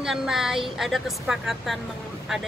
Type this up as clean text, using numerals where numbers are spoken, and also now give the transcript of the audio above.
Mengenai ada kesepakatan ada.